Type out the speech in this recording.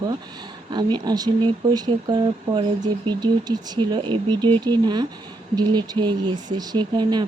আমি আসলে পরিষ্কার করার পরে যে ভিডিওটি ছিল, এই ভিডিওটি না ডিলিট হয়ে গিয়েছে, সেখানে।